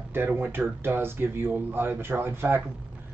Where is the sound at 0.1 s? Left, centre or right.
Right.